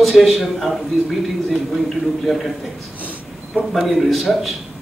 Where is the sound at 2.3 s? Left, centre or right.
Centre.